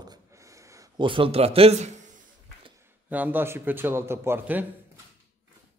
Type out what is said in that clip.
O să-l tratez. Am dat și pe cealaltă parte.